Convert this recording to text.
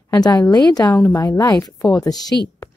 and I lay down my life for the sheep.